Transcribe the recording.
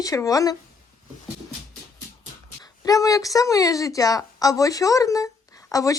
Червоне. Прямо як все моє життя. Або чорне, або